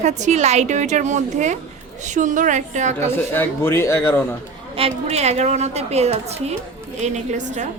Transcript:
দেখাচ্ছি লাইট ওয়েটের মধ্যে সুন্দর একটা এটা আছে 1 ভরি 11 আনা। 1 ভরি 11 আনাতে পেয়ে যাচ্ছি এই নেকলেসটা।